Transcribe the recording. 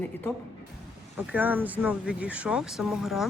І топ. Океан знов відійшов з самого ранку.